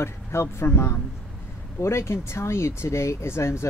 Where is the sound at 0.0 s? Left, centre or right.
Left.